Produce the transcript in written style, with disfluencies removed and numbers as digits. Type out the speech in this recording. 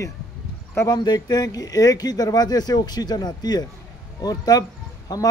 तब हम देखते हैं कि एक ही दरवाजे से ऑक्सीजन आती है और तब।